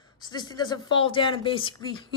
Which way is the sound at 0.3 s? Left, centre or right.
Centre.